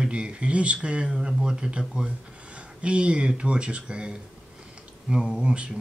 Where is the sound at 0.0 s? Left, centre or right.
Right.